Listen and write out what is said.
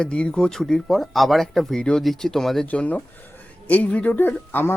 দীর্ঘ ছুটির পর আবার একটা ভিডিও দিচ্ছি তোমাদের জন্য। এই ভিডিওটার আমার